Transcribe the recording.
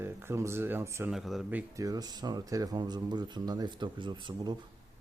Kırmızı yanıp sönene kadar bekliyoruz. Sonra telefonumuzun Bluetooth'undan F930'u bulup.